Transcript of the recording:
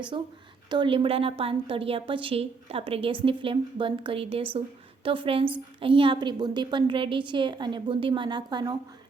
તો લીમડાના પાન તળ્યા પછી આપણે ગેસની ફ્લેમ બંધ કરી દઈશું. તો ફ્રેન્ડ્સ, અહીંયા આપણી બુંદી પણ રેડી છે અને બુંદીમાં નાખવાનો.